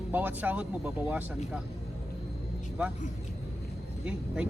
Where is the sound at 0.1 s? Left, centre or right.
Centre.